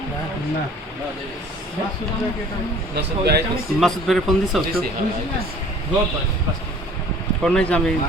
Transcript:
না। মাসুদ ভাই ফোন দিছো একটু? কর নাই যে আমি।